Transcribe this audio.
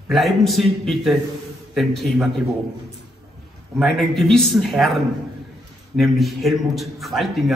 Bleiben Sie bitte dem Thema gewogen. Um einen gewissen Herrn, nämlich Helmut Qualtinger,